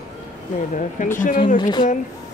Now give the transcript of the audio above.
Nej, där kan du känna lukten.